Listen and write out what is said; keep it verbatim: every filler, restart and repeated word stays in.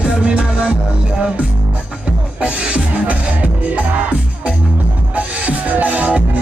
Termina la noche.